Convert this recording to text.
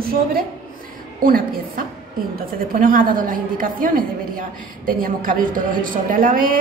Sobre una pieza. Y entonces después nos ha dado las indicaciones, teníamos que abrir todos el sobre a la vez.